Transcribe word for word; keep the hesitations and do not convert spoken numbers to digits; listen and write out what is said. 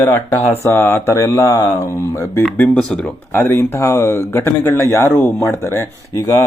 ಅಟ್ಟಹಾಸ ಆ ಥರ ಎಲ್ಲ ಮ್, ಬಿ- ಬಿಂಬಿಸಿದ್ರು. ಆದ್ರೆ ಇಂತಹ ಘಟನೆಗಳನ್ನ ಯಾರು ಮಾಡ್ತಾರೆ ಈಗ?